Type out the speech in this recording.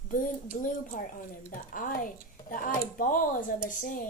blue part on him. The eyeballs are the same.